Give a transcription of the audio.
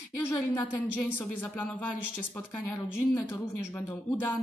Jeżeli na ten dzień sobie zaplanowaliście spotkania rodzinne, to również będą udane.